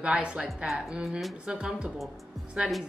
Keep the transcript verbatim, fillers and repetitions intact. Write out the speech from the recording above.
Device like that. Mm-hmm. It's uncomfortable. It's not easy.